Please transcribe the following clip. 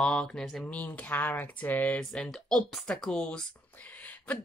Darkness and mean characters and obstacles. But